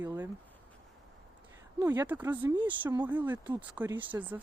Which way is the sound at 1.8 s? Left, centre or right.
Centre.